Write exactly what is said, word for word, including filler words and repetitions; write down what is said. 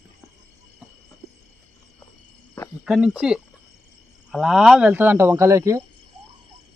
ఇక్కడి నుంచి అలా వెళ్తుందంట వంకలేకి.